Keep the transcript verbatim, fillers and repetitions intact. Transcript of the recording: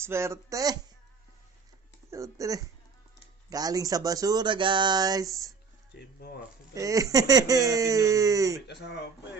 Swerte. Swerte. Galing sa basura, guys. Chebo ah. Hey! May kasama pa eh.